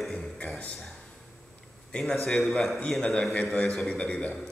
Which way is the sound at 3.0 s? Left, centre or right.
Centre.